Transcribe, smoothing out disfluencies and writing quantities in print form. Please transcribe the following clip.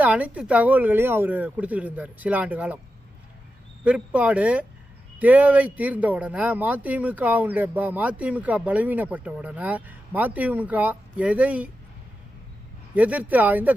அனைத்து தகவல்களையும் அவர் கொடுத்துக்கிட்டு இருந்தார் சில ஆண்டு காலம். பிற்பாடு தேவை தீர்ந்த உடனே மதிமுக பலவீனப்பட்ட உடனே மதிமுக எதை எதிர்த்து எந்த